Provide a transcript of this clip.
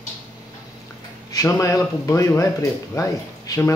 Chama ela pro banho, vai, preto, vai. Chama.